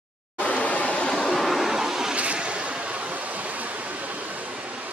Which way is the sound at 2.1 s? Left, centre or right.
Right.